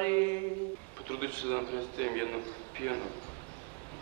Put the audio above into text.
Potrudit ću se da vam predstavim jednog pijanog.